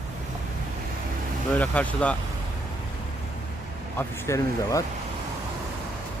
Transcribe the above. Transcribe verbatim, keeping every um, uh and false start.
Böyle karşıda afişlerimiz de var.